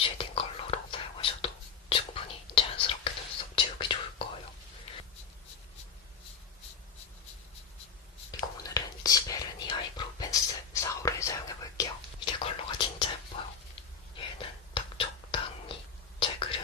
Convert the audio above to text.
쉐딩 컬러로 사용하셔도 충분히 자연스럽게 눈썹 채우기 좋을 거예요. 그리고 오늘은 지베르니 아이브로우 펜슬 4호를 사용해볼게요. 이게 컬러가 진짜 예뻐요. 얘는 딱 적당히 잘 그려.